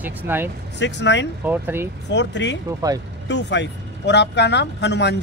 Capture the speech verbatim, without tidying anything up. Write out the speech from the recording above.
Six nine six nine four three four three two five. two five. और आपका नाम हनुमान।